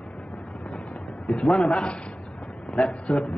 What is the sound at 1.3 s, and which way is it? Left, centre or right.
A man's voice, left.